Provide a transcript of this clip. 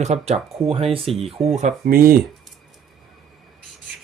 นะครับจับคู่ให้ 4 คู่ครับมี